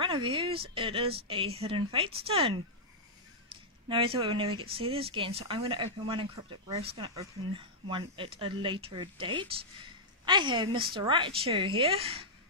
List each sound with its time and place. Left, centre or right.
0.0 s speech: centre
3.9 s speech: centre